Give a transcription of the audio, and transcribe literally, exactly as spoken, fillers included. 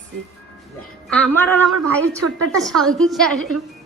আমার আর আমার ভাইয়ের ছোট্ট একটা সংসার।